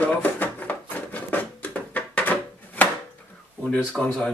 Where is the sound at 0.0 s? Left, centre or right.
Left.